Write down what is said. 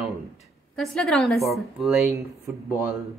कसलं ग्राउंड असतं? Playing football.